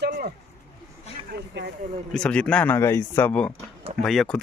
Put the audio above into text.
ये सब जितना है ना गाइस, सब भैया खुद।